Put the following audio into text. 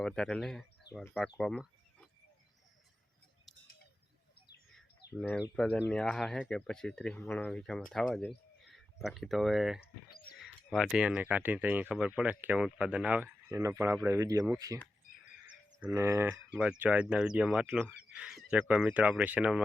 વધારે લે વાર પાકવામાં. અને ઉત્પાદનની આશા છે કે પછી 30 મણ વીઘામાં થવા જોઈએ. બાકી તો હવે વાઢી અને કાઢી તો અહીં ખબર પડે કે ઉત્પાદન આવે, એનો પણ આપણે વિડીયો મૂકીએ. અને બસ જો આજના વિડીયોમાં આટલું. જે કોઈ મિત્રો આપણી ચેનલમાં.